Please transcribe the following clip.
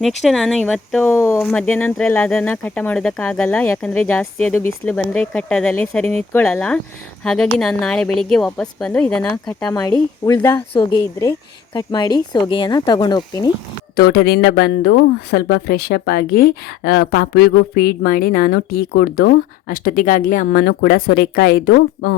Next ನಾನು ಇವತ್ತು ಮಧ್ಯಾಹ್ನ ನಂತರ ಎಲ್ಲ ಅದನ್ನು ಕಟ್ಟ ಮಾಡೋದಕ್ಕಾಗಲ್ಲ, ಯಾಕಂದರೆ ಜಾಸ್ತಿ ಅದು ಬಿಸಿಲು ಬಂದರೆ ಕಟ್ಟದಲ್ಲಿ ಸರಿ ನಿಂತ್ಕೊಳ್ಳಲ್ಲ. ಹಾಗಾಗಿ ನಾನು ನಾಳೆ ಬೆಳಿಗ್ಗೆ ವಾಪಸ್ ಬಂದು ಇದನ್ನು ಕಟ್ಟ ಮಾಡಿ ಉಳ್ದ ಸೋಗೆ ಇದ್ದರೆ ಕಟ್ ಮಾಡಿ ಸೋಗೆಯನ್ನು ತಗೊಂಡು ಹೋಗ್ತೀನಿ. ತೋಟದಿಂದ ಬಂದು ಸ್ವಲ್ಪ ಫ್ರೆಶ್ ಅಪ್ ಆಗಿ ಪಾಪುವಿಗೂ ಫೀಡ್ ಮಾಡಿ ನಾನು ಟೀ ಕುಡಿದು ಅಷ್ಟೊತ್ತಿಗಾಗಲೇ ಅಮ್ಮನೂ ಕೂಡ ಸೊರೆಕಾಯಿದು.